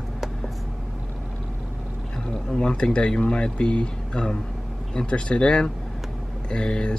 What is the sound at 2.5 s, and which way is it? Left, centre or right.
Speech, centre.